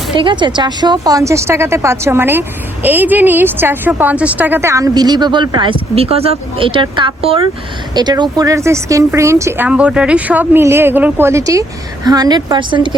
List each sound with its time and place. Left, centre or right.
0.2 s speech: centre